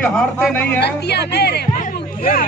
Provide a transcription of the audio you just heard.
हारते नहीं है।